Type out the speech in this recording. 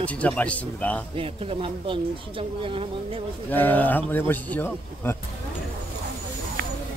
진짜 맛있습니다. 네, 그럼 한번 시장 구경 한번 해보실까요? 자, 한번 해보시죠.